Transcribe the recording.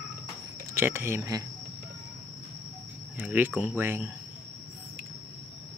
Chết thêm ha. Riết cũng quen.